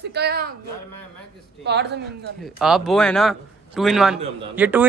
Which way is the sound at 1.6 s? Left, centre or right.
Right.